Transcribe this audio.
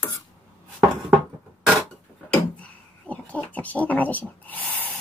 이렇게 접시에 담아주시면.